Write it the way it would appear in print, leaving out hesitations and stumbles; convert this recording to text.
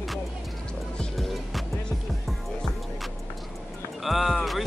Type shit.